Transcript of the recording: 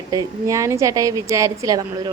ഞാനും ചേട്ടായി വിചാരിച്ചില്ല നമ്മളൊരു.